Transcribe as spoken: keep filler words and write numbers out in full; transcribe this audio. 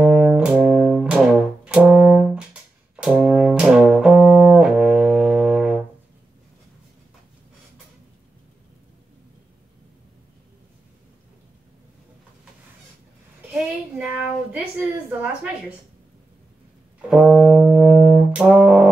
Okay, now this is the last measures.